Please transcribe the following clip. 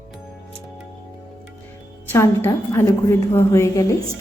চালটা ভালো করে ধোয়া হয়ে গেলে।